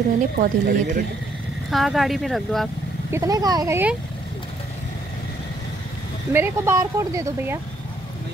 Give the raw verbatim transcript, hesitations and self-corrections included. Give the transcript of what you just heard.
मैंने पौधे लिए थे। हाँ, गाड़ी में रख दो आप। कितने का आएगा ये? मेरे को बार कोड दे दो भैया।